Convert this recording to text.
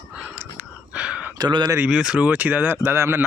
চলো তাহলে রিভিউ শুরু করছি। দাদা, আপনার।